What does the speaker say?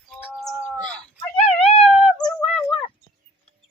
અయ్યા, એ, ઓય, ઓય, ઓય.